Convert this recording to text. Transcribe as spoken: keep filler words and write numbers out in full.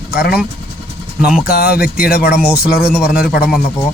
കാരണം നമുക്ക് ആ വ്യക്തിയുടെ പടം ഓസ്ലർ എന്ന് പറഞ്ഞൊരു പടം വന്നപ്പോൾ.